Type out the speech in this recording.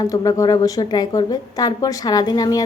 তোমরা ঘরে অবশ্যই ট্রাই করবে। তারপর সারাদিন আমি আর